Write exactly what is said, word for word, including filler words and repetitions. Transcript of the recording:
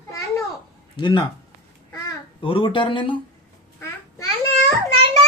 నన్ను. నిన్న? ఆ. ఎవరు కొట్టారు నిన్ను? నన్ను. నన్ను.